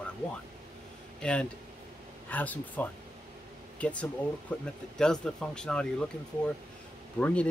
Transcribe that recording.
I want. And have some fun. Get some old equipment that does the functionality you're looking for. Bring it